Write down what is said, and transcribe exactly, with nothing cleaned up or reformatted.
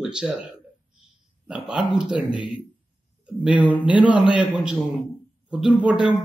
వచ్చారు ఆవిడ. నాకు బాగా గుర్తండి, మేము నేను అన్నయ్య కొంచెం పొద్దున పూట.